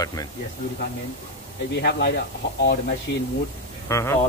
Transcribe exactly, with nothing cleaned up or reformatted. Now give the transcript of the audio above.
Department. Yes, wood department. And we have like the, all the machine wood Uh-huh. For.